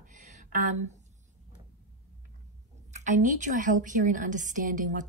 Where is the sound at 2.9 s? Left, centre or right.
Right.